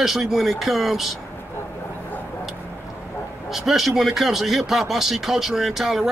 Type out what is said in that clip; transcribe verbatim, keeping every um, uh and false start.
Especially when it comes, especially when it comes to hip hop, I see cultural intolerance.